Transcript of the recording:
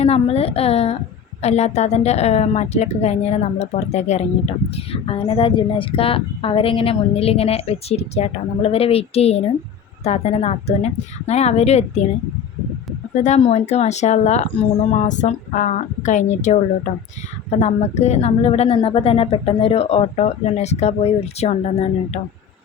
നമ്മൾ എല്ലാ താത്തന്റെ മാറ്റലൊക്കെ കഴിഞ്ഞാൽ നമ്മൾ പുറത്തേക്ക് ഇറങ്ങി കേട്ടോ. അങ്ങനെ ദാ ജുനേഷ്ക അവരിങ്ങനെ മുന്നിലിങ്ങനെ വെച്ചിരിക്കുക കേട്ടോ. നമ്മളിവരെ വെയിറ്റ് ചെയ്യണം, താത്തനെ നാത്തൂനെ. അങ്ങനെ അവരും എത്തിയാണ്. അപ്പോൾ ഇതാ മോൻക്ക് മാഷാ അല്ലാ 3 മാസം കഴിഞ്ഞിട്ടേ ഉള്ളൂ കേട്ടോ. അപ്പോൾ നമ്മളിവിടെ നിന്നപ്പോൾ തന്നെ പെട്ടെന്നൊരു ഓട്ടോ ജുനേഷ്ക പോയി വിളിച്ചു കൊണ്ടുവന്നതാണ് കേട്ടോ.